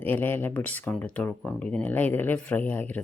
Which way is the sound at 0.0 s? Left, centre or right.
Centre.